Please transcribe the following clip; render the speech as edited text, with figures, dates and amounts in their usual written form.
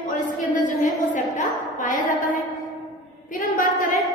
और इसके अंदर जो है वो सेप्टा पाया जाता है। फिर हम बात करें।